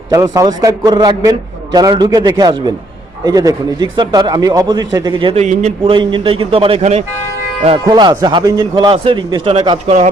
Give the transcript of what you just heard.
Channel subscribe করে রাখবেন, channel ঢুকে দেখে আসবেন। এই যে দেখুন, এই জিক্সারটার আমি অপোজিট সাইড থেকে, যেহেতু ইঞ্জিন পুরো ইঞ্জিনটাই কিন্তু আমার এখানে খোলা আছে, হাফ ইঞ্জিন খোলা আছে, রিং পেস্টনে কাজ করা হবে।